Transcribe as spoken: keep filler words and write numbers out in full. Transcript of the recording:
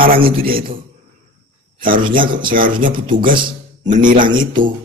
Itu dia itu. Seharusnya seharusnya petugas menilang itu.